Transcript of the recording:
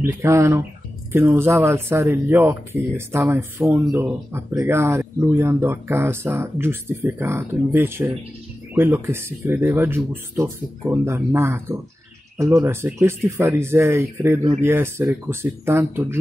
Pubblicano che non osava alzare gli occhi e stava in fondo a pregare, lui andò a casa giustificato. Invece quello che si credeva giusto fu condannato. Allora, se questi farisei credono di essere così tanto